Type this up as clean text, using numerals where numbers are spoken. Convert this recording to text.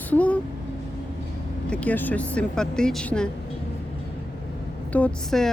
Таке щось симпатичне. То це.